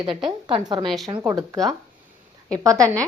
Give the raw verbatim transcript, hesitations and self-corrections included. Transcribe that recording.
ചെയ്തിട്ട് കൺഫർമേഷൻ കൊടുക്കുക. ഇപ്പോൾ തന്നെ.